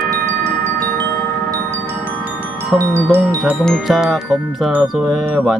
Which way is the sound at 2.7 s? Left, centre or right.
Centre.